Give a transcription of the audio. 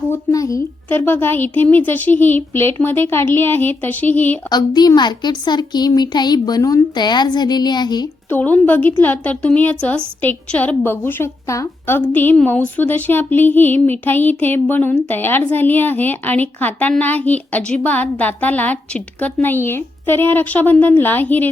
होत नाही. तर बघा, इथे मी जशी ही प्लेटमध्ये काढली आहे तशी ही अगदी मार्केटसारखी मिठाई बनवून तयार झालेली आहे. तोडून बघितलं तर तुम्ही याचं टेक्स्चर बघू शकता. अगदी मऊसूद अशी आपली ही मिठाई इथे बनवून तयार झाली आहे आणि खाताना ही अजिबात दाताला चिटकत नाहीये. तर या रक्षाबंधनला ही